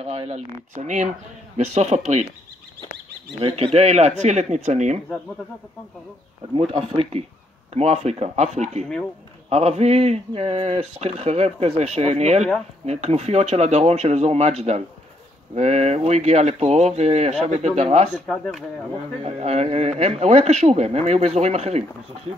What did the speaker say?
אלא לניצנים בסוף אפריל. וכדי להציל את ניצנים, הדמות אפריקי, כמו אפריקה, אפריקי. ערבי שכיר חרב כזה שניהל כנופיות של הדרום של אזור מג'דל. והוא הגיע לפה וישב בבית דרס. הוא היה קשור בהם, הם היו באזורים אחרים.